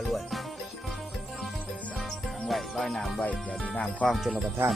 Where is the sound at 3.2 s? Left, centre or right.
Left.